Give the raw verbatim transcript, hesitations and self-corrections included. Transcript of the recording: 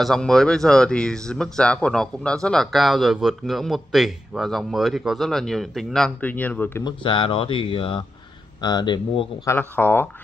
Dòng mới bây giờ thì mức giá của nó cũng đã rất là cao rồi, vượt ngưỡng một tỷ. Và dòng mới thì có rất là nhiều những tính năng, tuy nhiên với cái mức giá đó thì à, để mua cũng khá là khó.